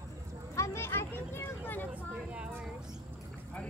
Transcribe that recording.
I think they're gonna 3 hours.